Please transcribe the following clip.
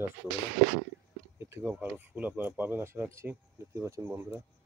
করবে না, এর থেকেও ভালো ফুল আপনারা পাবেন আশা রাখছি। দেখতে পাচ্ছেন বন্ধুরা।